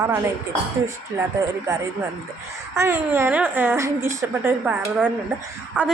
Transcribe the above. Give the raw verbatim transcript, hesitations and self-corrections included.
എനിക്ക് ഏറ്റവും ഇഷ്ടമില്ലാത്ത ഒരു കറി എന്ന് പറയുന്നത്. അത് കഴിഞ്ഞ് ഞാൻ എനിക്കിഷ്ടപ്പെട്ട ഒരു പയർ തോരനുണ്ട് അത്.